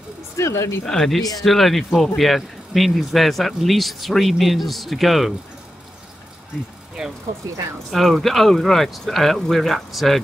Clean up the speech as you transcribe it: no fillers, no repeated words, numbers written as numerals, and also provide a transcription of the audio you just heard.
Still only 4 And it's still only 4 p.m. Means there's at least 3 meals to go. Yeah, coffee house. Oh, right. We're at